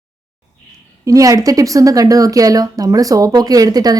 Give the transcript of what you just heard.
ഇനി അടുത്ത ടിപ്സ് ഒന്ന് കണ്ടു നോക്കിയാലോ. നമ്മൾ സോപ്പൊക്കെ എടുത്തിട്ട്.